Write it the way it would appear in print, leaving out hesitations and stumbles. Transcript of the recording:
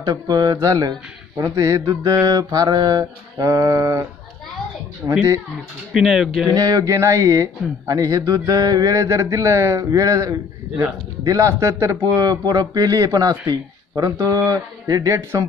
वाटप झालं, परंतु हे दूध फार म्हणजे पिण्यायोग्य पिण्यायोग्य नाही आहे. आणि हे दूध वेळे जर दिलं, वेळ दिलं असतं तर पोरं पेली पण असती, परंतु हे डेट संप.